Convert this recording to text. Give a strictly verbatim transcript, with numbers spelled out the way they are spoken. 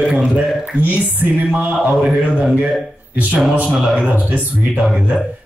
ಅಂದ್ರೆ ಈ ಸಿನಿಮಾ ಅವ್ರು ಹೇಳ್ದಂಗೆ ಎಷ್ಟು ಎಮೋಷನಲ್ ಆಗಿದೆ, ಅಷ್ಟೇ ಸ್ವೀಟ್ ಆಗಿದೆ.